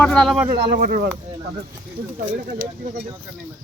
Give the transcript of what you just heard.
అలా పడ్డాడు, అలా పడ్డాడు వాడు.